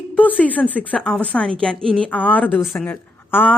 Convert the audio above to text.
Big boss season 6 അവസാനിക്കാൻ ഇനി 6 ദിവസങ്ങൾ.